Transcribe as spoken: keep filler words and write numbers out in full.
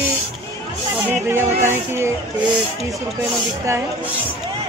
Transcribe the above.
अभी भैया बताएं कि ये, ये तीस रुपये में बिकता है।